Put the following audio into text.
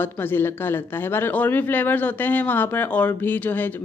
बहुत मज़े का लगता है। बहरहाल और भी फ्लेवर्स होते हैं वहाँ पर, और भी जो है।